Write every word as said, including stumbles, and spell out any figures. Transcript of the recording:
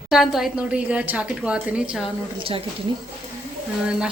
ಚಾ ಅಂತೂ ಆಯ್ತು ನೋಡ್ರಿ. ಈಗ ಚಾ ಕಿಟ್ಕೊಳತ್ತೀನಿ. ಚಾ ನೋಡ್ರಿ, ಚಾ ಕಿಟ್ಟಿನಿ. ನಾಷ್ಟ.